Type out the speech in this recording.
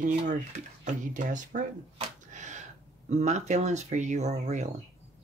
You are you desperate? My feelings for you are real.